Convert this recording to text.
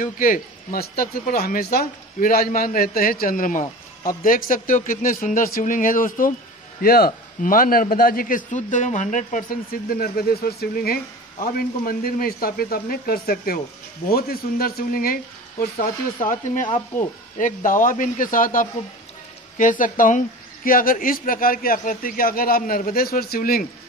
के मस्तक पर हमेशा विराजमान रहते हैं चंद्रमा। आप देख सकते हो कितने सुंदर शिवलिंग है दोस्तों। यह माँ नर्मदा जी के शुद्ध एवं 100% सिद्ध नर्मदेश्वर शिवलिंग है। आप इनको मंदिर में स्थापित अपने कर सकते हो। बहुत ही सुंदर शिवलिंग है। और साथ ही साथ में आपको एक दावा भी इनके साथ आपको कह सकता हूँ कि अगर इस प्रकार की आकृति के अगर आप नर्मदेश्वर शिवलिंग